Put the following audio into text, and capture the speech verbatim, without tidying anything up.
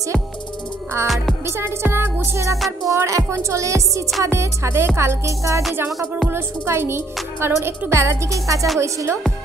আর বিছানা টিছানা গুছিয়ে রাখার পর এখন চলে এসেছি ছাদে। ছাদে কালকেকার যে জামা কাপড়গুলো শুকায়নি, কারণ একটু বেলার দিকেই কাচা হয়েছিল।